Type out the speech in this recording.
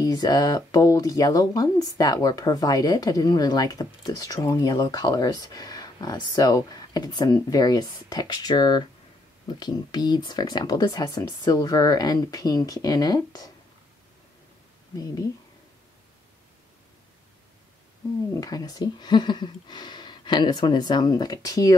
These bold yellow ones that were provided. I didn't really like the strong yellow colors. So I did some various texture looking beads. For example, this has some silver and pink in it. Maybe. You can kind of see. And this one is like a teal.